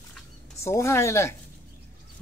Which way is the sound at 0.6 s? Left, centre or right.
Centre.